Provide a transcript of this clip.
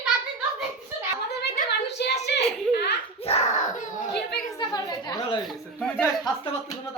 আমাদের বাড়িতে মানুষই আসে। খেপে গেছে আমার বেটা। তুমি যা সাজতে পারতেছো না।